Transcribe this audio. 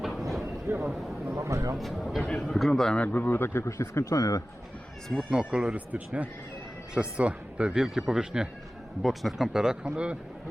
Wyglądają, jakby były tak jakoś nieskończenie smutno kolorystycznie, przez co te wielkie powierzchnie boczne w kamperach, one